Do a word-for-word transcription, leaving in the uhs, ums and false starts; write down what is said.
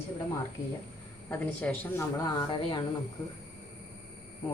ഇവിടെ മാർക്ക് ചെയ്യുക. അതിനുശേഷം നമ്മൾ ആറരയാണ് നമുക്ക്.